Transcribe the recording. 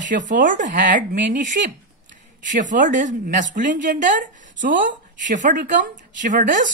Shepherd had many sheep. Shepherd is masculine gender, so shepherd become shepherdess.